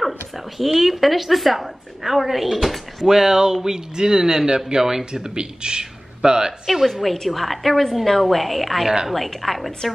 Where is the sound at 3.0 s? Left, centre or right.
Centre.